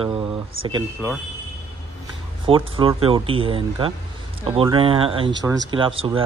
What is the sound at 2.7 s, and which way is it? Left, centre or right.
Speech, centre.